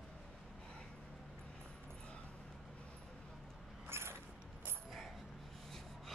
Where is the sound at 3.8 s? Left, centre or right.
Right.